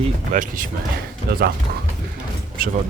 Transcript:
I weszliśmy do zamku. Przewodnik.